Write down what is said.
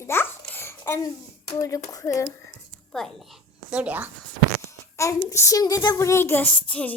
Güzel. Burada böyle duruyor. Şimdi de burayı göstereyim.